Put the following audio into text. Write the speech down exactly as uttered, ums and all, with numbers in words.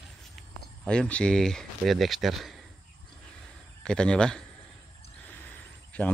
Ayun si Kuya Dexter. Kita niyo ba? Siya ang